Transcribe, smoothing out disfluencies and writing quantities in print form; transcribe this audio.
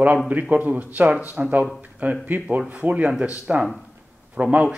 Our Greek Orthodox Church and our people fully understand from our